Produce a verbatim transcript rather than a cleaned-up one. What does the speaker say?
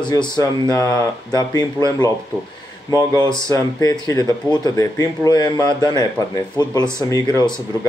Sam na, da pimplujem loptu. Mogao sam pet hiljada puta da je pimplujem, a da ne padne. Fudbal sam igrao sa drugarima.